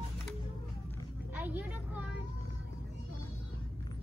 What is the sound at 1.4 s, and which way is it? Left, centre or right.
Vehicle, centre.